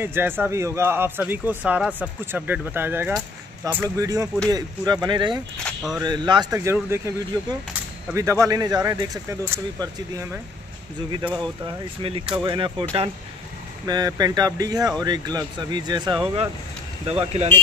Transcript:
जैसा भी होगा आप सभी को सारा सब कुछ अपडेट बताया जाएगा। तो आप लोग वीडियो में पूरा बने रहें और लास्ट तक ज़रूर देखें वीडियो को। अभी दवा लेने जा रहे हैं, देख सकते हैं दोस्तों, अभी पर्ची दी है मैं, जो भी दवा होता है इसमें लिखा हुआ है ना फोर्टान पेंटाप डी है और एक ग्लव्स। अभी जैसा होगा दवा खिलाने।